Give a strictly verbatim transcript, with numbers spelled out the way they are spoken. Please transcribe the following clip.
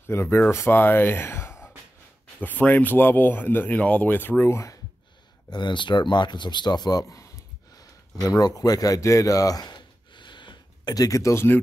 Gonna verify the frames level and the, you know, all the way through, and then start mocking some stuff up. And then real quick, I did uh, I did get those new